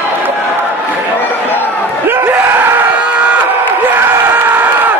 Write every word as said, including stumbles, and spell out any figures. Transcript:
Yeah! Yeah!